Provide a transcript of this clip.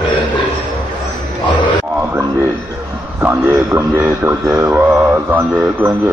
སངས་རྒྱས་ཀུན་གྱི་ཐུགས་རྗེ་བ། སངས་རྒྱས་ཀུན་གྱི།